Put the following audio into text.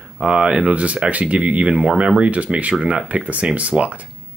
And it'll just actually give you even more memory. Just make sure to not pick the same slot.